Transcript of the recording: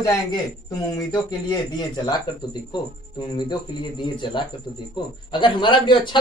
जाएंगे। तुम उम्मीदों के लिए दिए जला कर तो देखो, तुम उम्मीदों के लिए दिए जला कर तो देखो। अगर हमारा वीडियो अच्छा।